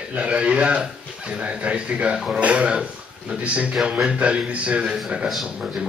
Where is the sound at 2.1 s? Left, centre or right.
Centre.